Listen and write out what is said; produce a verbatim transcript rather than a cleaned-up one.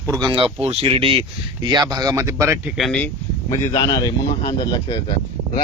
गंगापूर, शिर्डी या भागामध्ये बऱ्याच ठिकाणी म्हणजे जाणार आहे, म्हणून हा अंदाज लक्षात घ्यायचा.